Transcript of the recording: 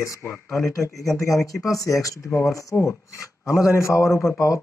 Square. তাহলে এটা এখান থেকে আমি কি পাচ্ছি? X to the power 4। আমরা জানি পাওয়ার উপর পাওয়ার।